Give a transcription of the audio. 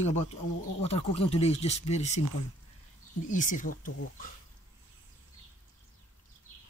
About what are cooking today is just very simple and easy to cook.